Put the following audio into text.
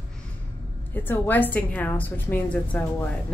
It's a Westinghouse, which means it's a what,